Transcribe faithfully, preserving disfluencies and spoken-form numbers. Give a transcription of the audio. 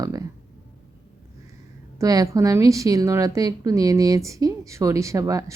হবে। তো এখন আমি শিলনোড়াতে একটু নিয়ে নিয়েছি সরিষা বা।